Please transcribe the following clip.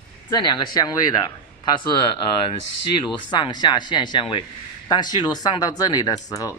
这两个相位的，它是吸炉上下线相位。当吸炉上到这里的时候，